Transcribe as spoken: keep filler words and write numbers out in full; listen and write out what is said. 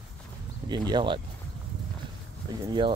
They're getting yelled at. They're getting yelled at.